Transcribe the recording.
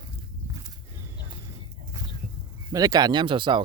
บรรยากาศยามเช้าๆ